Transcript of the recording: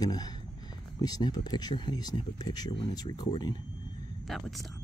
Can we snap a picture? How do you snap a picture when it's recording? That would stop.